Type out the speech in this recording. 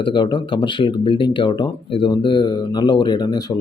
ஆகட்டும், கமர்ஷியல் பில்டிங்காகட்டும், இது வந்து நல்ல ஒரு இடம்னே சொல்லலாம்.